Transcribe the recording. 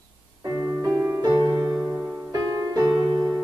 (no speech)